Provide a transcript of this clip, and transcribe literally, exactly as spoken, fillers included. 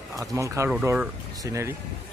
আজমল খা ৰোডৰ চিনেৰী।